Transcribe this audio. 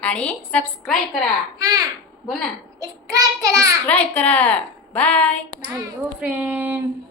आणि सबस्क्राईब करा. बोल ना. सबस्क्राईब करा. सबस्क्राईब करा. Bye. Hello friend.